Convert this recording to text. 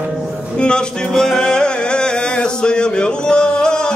Não estivessem a meu lado.